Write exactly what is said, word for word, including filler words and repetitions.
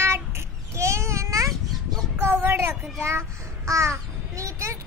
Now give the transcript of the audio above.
के है ना वो कवर रखता। हाँ, नहीं तो।